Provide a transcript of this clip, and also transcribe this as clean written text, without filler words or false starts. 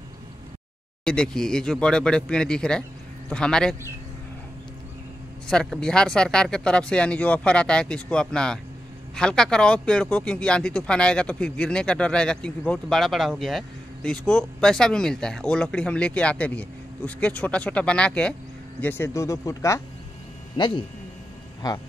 ये देखिए, ये जो बड़े बड़े पेड़ दिख रहे हैं, तो हमारे बिहार सरकार के तरफ से यानी जो ऑफर आता है कि इसको अपना हल्का कराओ पेड़ को, क्योंकि आंधी तूफान आएगा तो फिर गिरने का डर रहेगा, क्योंकि बहुत बड़ा बड़ा हो गया है। तो इसको पैसा भी मिलता है, वो लकड़ी हम लेके आते भी हैं। तो उसके छोटा छोटा बना के, जैसे 2-2 फुट का ना जी, हाँ।